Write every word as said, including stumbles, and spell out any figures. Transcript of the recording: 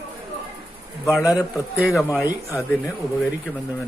വളരെ പ്രത്യേകമായി അതിന് ഉപകരിക്കുമെന്ന്.